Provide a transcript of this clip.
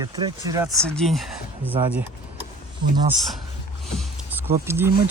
Третій ряд сидінь, ззаді у нас склопідіймач.